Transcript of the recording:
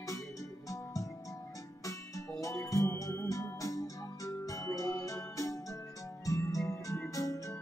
Only fools rush in.